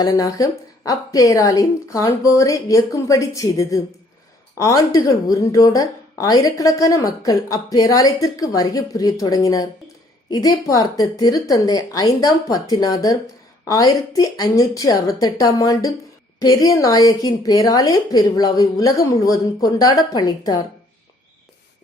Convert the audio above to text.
பலனாக அப்பேராலயம் காண்பவரை வியக்கும்படி செய்தது. ஆண்டுகள் உருண்டோட ஆயிரக்கணக்கான மக்கள் அப்பேராலயத்திற்கு வருகை புரிய தொடங்கினர். இதை பார்த்த திருத்தந்தை ஐந்தாம் பத்திநாதர் 1568ஆம் ஆண்டு பெரிய நாயகியின் பேராலய பெருவிழாவை உலகம் முழுவதும் கொண்டாட பணித்தார்.